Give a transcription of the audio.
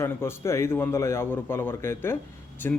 విషయానికి వస్తే 550 రూపాయల వరకు అయితే.